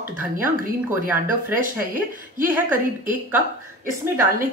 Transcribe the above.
धनिया, green coriander fresh है ये है करीब 1 कप। इसमें डालने।